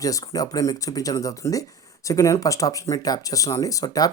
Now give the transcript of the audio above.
చేసుకోండి, అప్పుడే మీకు చూపించడం జరుగుతుంది. సో ఇక్కడ నేను ఫస్ట్ ఆప్షన్ మీద ట్యాప్ చేస్తున్నాను. So tap.